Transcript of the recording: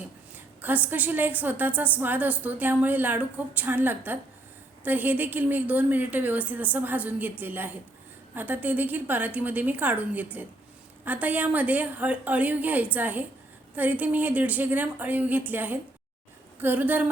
खसखशीला एक स्वतःचा स्वाद असतो, त्यामुळे लाडू खूप छान लागतात. तर हे देखील मी 1-2 मिनिटं व्यवस्थित असं भाजून घेतलेलं आहे. आता ते देखील परातीमध्ये मी काढून घेतलेत. आता यामध्ये अळीव घ्यायचं आहे. तर इथे मी हे 150 ग्रॅम अळीव घेतले आहेत. गरोदर.